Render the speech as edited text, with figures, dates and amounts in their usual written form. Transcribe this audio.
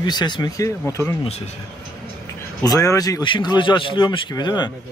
Bir ses mi ki? Motorun mu sesi? Uzay aracı ışın kılıcı açılıyormuş gibi değil mi?